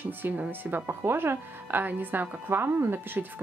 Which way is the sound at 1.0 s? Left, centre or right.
Right.